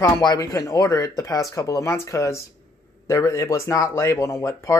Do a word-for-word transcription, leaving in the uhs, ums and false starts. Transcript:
Problem why we couldn't order it the past couple of months, 'cause there it was not labeled on what part.